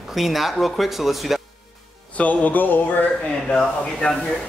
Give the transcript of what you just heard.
Clean that real quick, so let's do that. So we'll go over and I'll get down here.